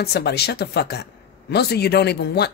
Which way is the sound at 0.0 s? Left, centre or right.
Left.